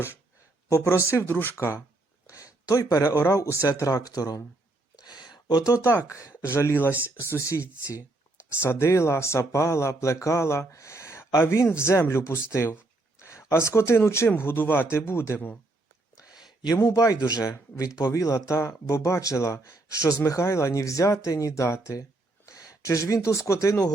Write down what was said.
Попросив дружка. Той переорав усе трактором. Ото так, жалілась сусідці. Садила, сапала, плекала, а він в землю пустив. А скотину чим годувати будемо? Йому байдуже, відповіла та, бо бачила, що з Михайла ні взяти, ні дати. Чи ж він ту скотину